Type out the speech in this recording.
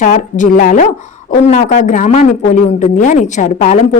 జిల్లాలో ఉన్న ఒక గ్రామాన్ని పోలి ఉంటుంది అని ఇచ్చారు. పాలంపూర్.